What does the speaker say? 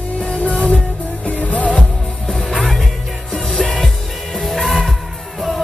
And I'll never give up. I need you to save me now.